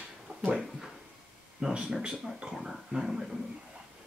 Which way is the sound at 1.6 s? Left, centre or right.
Right.